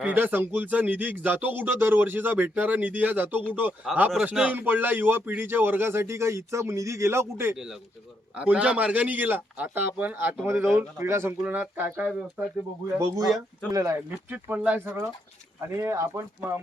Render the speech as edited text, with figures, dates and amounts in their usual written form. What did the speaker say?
क्रीडा संकुलचा निधी जातो कुठं? दरवर्षीचा भेटणारा निधी हा जातो कुठं? हा प्रश्न येऊन पडला युवा पिढीच्या वर्गासाठी का इथचा निधी गेला कुठे, कोणत्या मार्गाने गेला? आता आपण आतमध्ये जाऊन क्रीडा संकुलनात काय काय व्यवस्था आहे ते बघूया. बघूया. पडलेलं आहे, निश्चित पडलं आहे सगळं आणि आपण.